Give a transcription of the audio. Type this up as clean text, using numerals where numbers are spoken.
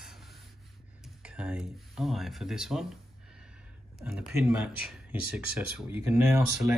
FKI for this one, and the pin match is successful. You can now select